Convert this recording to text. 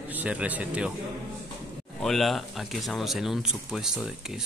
Se reseteó. Hola, aquí estamos en un supuesto de que es.